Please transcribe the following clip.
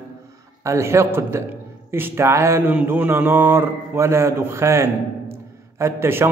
الحقد اشتعال دون نار ولا دخان.